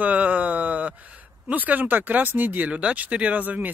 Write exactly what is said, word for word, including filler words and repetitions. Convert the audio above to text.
Ну, скажем так, раз в неделю, да, четыре раза в месяц.